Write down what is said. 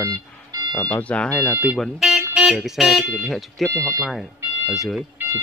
Cần báo giá hay là tư vấn về cái xe thì có thể liên hệ trực tiếp với hotline ở dưới.